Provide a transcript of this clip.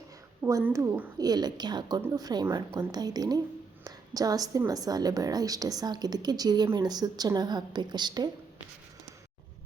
ಒಂದು ಏಲಕ್ಕಿ ಹಾಕ್ಕೊಂಡು ಫ್ರೈ ಮಾಡ್ಕೊತಾ ಇದ್ದೀನಿ. ಜಾಸ್ತಿ ಮಸಾಲೆ ಬೇಡ, ಇಷ್ಟೇ ಸಾಕಿದ್ದಕ್ಕೆ. ಜೀರಿಗೆ ಮೆಣಸು ಚೆನ್ನಾಗಿ ಹಾಕಬೇಕಷ್ಟೆ.